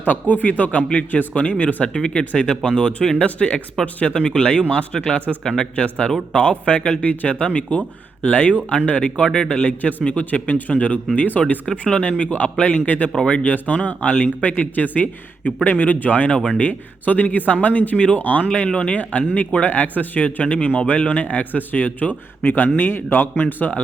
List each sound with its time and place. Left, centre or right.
0.1 s speech: left
1.9 s speech: centre
3.2 s speech: left
11.8 s speech: left
22.8 s a man's voice: left